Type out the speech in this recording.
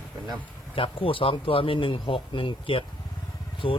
เป็นน้ จับคู่สองตัวมี16 17 0